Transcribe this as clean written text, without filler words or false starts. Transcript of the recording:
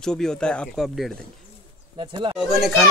जो भी होता है आपको अपडेट देंगे। लोगों ने खाना।